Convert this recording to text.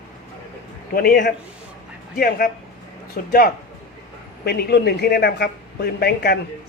ตัวนี้ครับ เยี่ยมครับ สุดยอด เป็นอีกรุ่นหนึ่งที่แนะนำครับ ปืน blank gun.